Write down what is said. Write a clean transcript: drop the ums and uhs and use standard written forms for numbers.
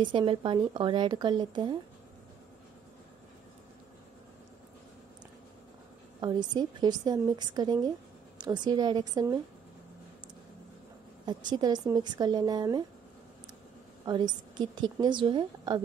20 ml पानी और add कर लेते हैं और इसे फिर से हम मिक्स करेंगे उसी डायरेक्शन में। अच्छी तरह से मिक्स कर लेना है हमें। और इसकी थिकनेस जो है अब।